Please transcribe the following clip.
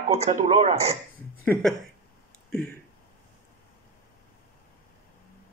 Concha tu lora.